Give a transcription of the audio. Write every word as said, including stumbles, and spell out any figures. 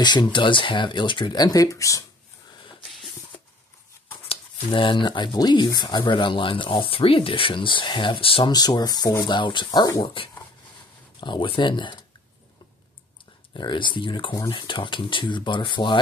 Edition does have illustrated end papers. And then I believe I read online that all three editions have some sort of fold-out artwork uh, within. There is the unicorn talking to the butterfly.